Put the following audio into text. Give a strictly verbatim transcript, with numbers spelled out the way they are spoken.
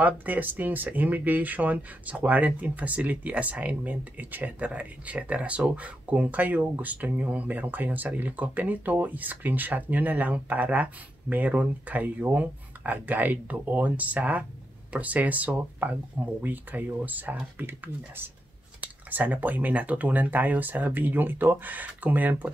Testing, sa immigration, sa quarantine facility assignment, et cetera, et cetera. So, kung kayo gusto nyo meron kayong sariling kopya nito, i-screenshot nyo na lang para meron kayong uh, guide doon sa proseso pag umuwi kayo sa Pilipinas. Sana po ay may natutunan tayo sa video ito. Kung meron po